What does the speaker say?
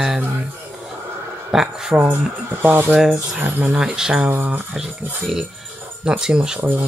Back from the barber's, had my night shower, as you can see, not too much oil.